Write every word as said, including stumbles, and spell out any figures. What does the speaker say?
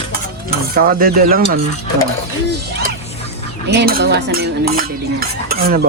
Kakadede lang nun. Oh. Eh, ngayon nabawasan na yung ano niya, dede niya. Ano ba?